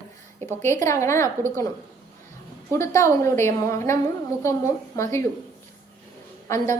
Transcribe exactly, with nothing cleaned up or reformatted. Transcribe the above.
இப்போ கேட்குறாங்கன்னா நான் கொடுக்கணும். கொடுத்தா அவங்களுடைய மனமும் முகமும் மகிழும். அந்த.